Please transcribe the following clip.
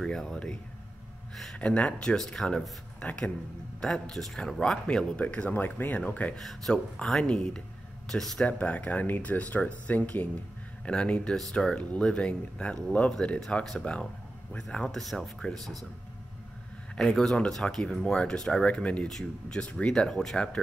Reality. And that just kind of rocked me a little bit, because I'm like, man, okay, so I need to step back. I need to start thinking, and I need to start living that love that it talks about without the self-criticism. And it goes on to talk even more. I recommend that you just read that whole chapter.